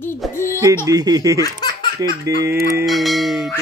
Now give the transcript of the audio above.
टिड्डी टिड्डी।